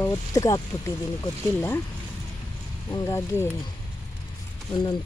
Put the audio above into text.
ಒತ್ತಿಗೆ ಹಾಕ್ಬಿಟ್ಟಿದ್ದೀನಿ, ಗೊತ್ತಿಲ್ಲ. ಹಂಗಾಗಿ ಒಂದೊಂದು.